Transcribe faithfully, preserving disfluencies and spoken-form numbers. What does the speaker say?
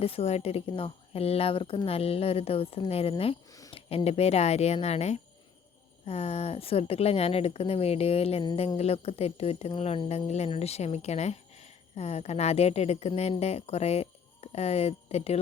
സുഖമായിട്ടിരിക്കുന്നോ? എല്ലാവർക്കും നല്ലൊരു ദിവസം നേരുന്നേ. എന്റെ പേര് ആര്യ എന്നാണേ. സുഹൃത്തുക്കളെ, ഞാൻ എടുക്കുന്ന വീഡിയോയിൽ എന്തെങ്കിലുമൊക്കെ തെറ്റുകുറ്റങ്ങളുണ്ടെങ്കിൽ എന്നോട് ക്ഷമിക്കണേ. കാരണം ആദ്യമായിട്ട് എടുക്കുന്നതിന്റെ കുറേ തെറ്റുകൾ.